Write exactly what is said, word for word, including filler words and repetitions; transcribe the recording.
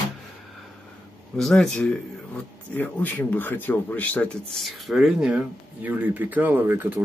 Вы знаете, вот я очень бы хотел прочитать это стихотворение Юлии Пикаловой, которое